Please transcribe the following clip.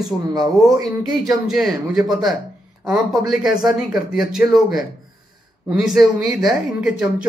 सुनूंगा। वो इनके ही चमचे हैं, मुझे पता है। आम पब्लिक ऐसा नहीं करती, अच्छे लोग हैं, उन्हीं से उम्मीद है, इनके चमचों।